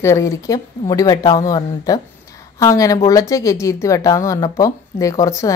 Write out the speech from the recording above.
കയറിയിരിക്കും, മുടി വെട്ടാമെന്ന് പറഞ്ഞിട്ട്. അങ്ങനെ ബുള്ളറ്റ് കയറ്റിയിരുത്തി വെട്ടാമെന്ന് പറഞ്ഞപ്പോൾ ഇതേ കുറച്ച്.